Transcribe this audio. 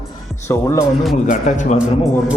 So உள்ளே வந்து உங்களுக்கு அட்டாச் பாத்ரூமும் ஒரு.